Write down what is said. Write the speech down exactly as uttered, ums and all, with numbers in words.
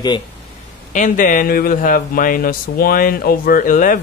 Okay. And then we will have minus one over eleven.